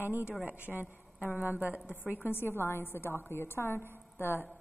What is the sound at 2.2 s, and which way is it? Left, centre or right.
A woman's voice, left.